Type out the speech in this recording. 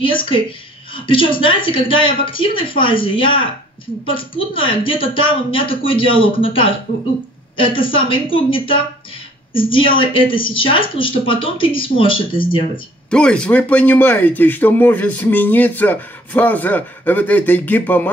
Резкой. Причем, знаете, когда я в активной фазе, я подспудно где-то там у меня такой диалог: Наташа, это самое инкогнито, сделай это сейчас, потому что потом ты не сможешь это сделать. То есть вы понимаете, что может смениться фаза вот этой гипомании.